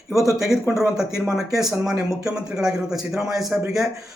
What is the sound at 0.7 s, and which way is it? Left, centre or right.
Speech, centre.